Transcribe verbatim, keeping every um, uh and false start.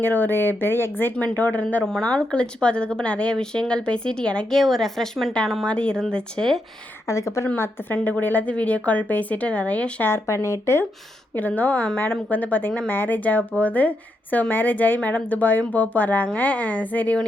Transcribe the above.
ஒரு பெரிய எக்ஸைட்மெண்ட்டோடு இருந்தேன். ரொம்ப நாள் கழித்து பார்த்ததுக்கப்புறம் நிறைய விஷயங்கள் பேசிட்டு எனக்கே ஒரு ரெஃப்ரெஷ்மெண்ட் ஆன மாதிரி இருந்துச்சு. அதுக்கப்புறம் மற்ற ஃப்ரெண்டு கூட எல்லாத்தையும் வீடியோ கால் பேசிட்டு நிறைய ஷேர் பண்ணிவிட்டு இருந்தோம். மேடமுக்கு வந்து பார்த்திங்கன்னா மேரேஜ் ஆக போகுது. ஸோ மேரேஜ் ஆகி மேடம் துபாயும் போக போகிறாங்க. சரி.